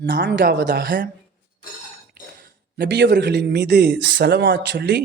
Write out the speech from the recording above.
நான்காவதாக நபியவர்களின் மீது ஸலவாத் சொல்லி.